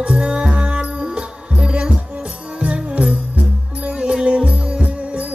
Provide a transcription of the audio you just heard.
นาน รักท่าน ไม่ลืม